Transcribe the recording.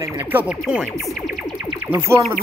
I mean, a couple points. In the form of